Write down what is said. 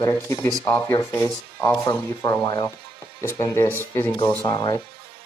Better keep this off your face, off from you for a while, just when this fizzing goes on, right?